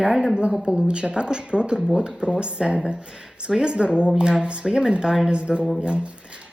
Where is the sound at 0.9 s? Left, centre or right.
Right.